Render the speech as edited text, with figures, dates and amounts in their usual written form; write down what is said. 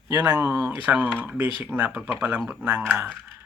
Yun ang isang basic na pagpapalambot ng